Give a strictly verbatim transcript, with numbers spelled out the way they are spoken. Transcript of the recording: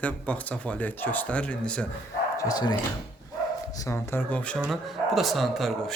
Bağça fəaliyyət göstərir. İndi isə keçirik sanitar qovşağına. Bu da sanitar qovşağı.